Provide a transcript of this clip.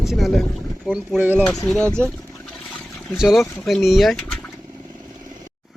নাহলে ফোন পড়ে গেলে অসুবিধা আছে। চলো ওকে নিয়ে যাই।